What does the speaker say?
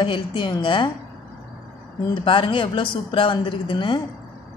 ஹெல்த்தியுங்க. இந்த பாருங்கள் எவ்வளோ சூப்பராக வந்திருக்குதுன்னு.